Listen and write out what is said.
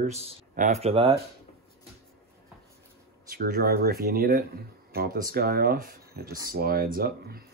After that, screwdriver if you need it, pop this guy off. It just slides up.